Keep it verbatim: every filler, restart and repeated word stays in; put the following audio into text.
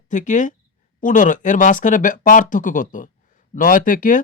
থেকে পনেরো এর মাঝখানে পার্থক্য কত? নয় থেকে।